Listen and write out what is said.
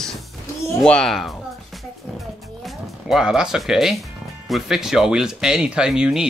Yeah. Wow. Wow, that's okay. We'll fix your wheels anytime you need.